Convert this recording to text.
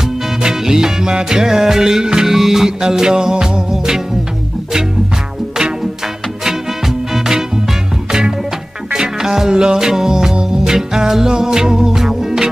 Leave my girlie alone. Alone, alone.